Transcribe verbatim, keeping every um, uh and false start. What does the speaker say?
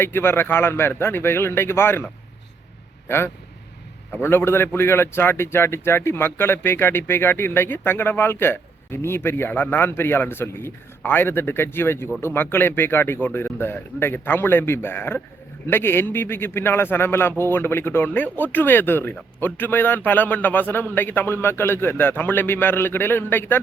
இன்றைக்கு வர்ற காளான் மாதிரி தான் இவைகள் இன்றைக்கு வாரினம். ஆ? தமிழ் விடுதலை புலிகளை சாட்டி சாட்டி சாட்டி மக்களை பேக்காட்டி பேக்காட்டி இன்றைக்கு தங்கட வாழ்க்கை நீ பெரிய ஆளா நான் பெரிய ஆளான்னு சொல்லி ஆயிரத்தெட்டு கட்சி வச்சு கொண்டு மக்களையும் பேக்காட்டி கொண்டு இருந்த இன்றைக்கு தமிழ் எம்பி மேர் இன்றைக்கு என்பிபிக்கு பின்னால சனமெல்லாம் போகொண்டு வலிக்கிட்டோன்னே ஒற்றுமையை தேறினோம். ஒற்றுமை தான் பலம் என்ற வசனம் இன்றைக்கு தமிழ் மக்களுக்கு, இந்த தமிழ் எம்பி மேர்களுக்கு இடையில இன்றைக்கு தான்.